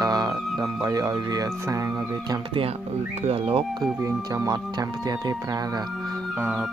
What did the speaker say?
ដើម្បីឲ្យវាសាងឲ្យវាចាំផ្ទះគឺអាលោកគឺវាចាំអត់ចាំផ្ទះទេប្រើតែ។